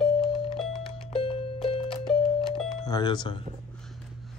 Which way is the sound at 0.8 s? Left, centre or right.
Centre.